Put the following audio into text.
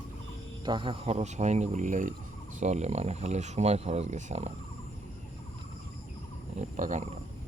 টাকা খরচ হয়নি বললেই চলে, মানে খালি সময় খরচ গেছে আমার এই বাগানটা।